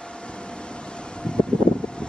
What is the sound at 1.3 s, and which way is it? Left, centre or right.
Vehicle, left.